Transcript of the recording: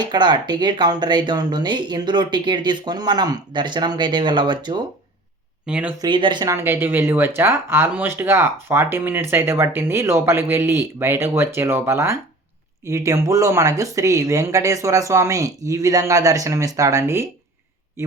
ఇక్కడ ticket counter అయితే ఉంటుంది. ఇందులో టికెట్ తీసుకొని మనం దర్శనంకి అయితే వెళ్ళవచ్చు. నేను ఫ్రీ దర్శనానికి అయితే వెళ్ళి వచ్చా. ఆల్మోస్ట్గా 40 మినిట్స్ అయితే పట్టింది లోపలికి వెళ్ళి బయటకు వచ్చే లోపల. ఈ టెంపుల్లో మనకు శ్రీ వెంకటేశ్వర స్వామి ఈ విధంగా దర్శనమిస్తాడండి. ఈ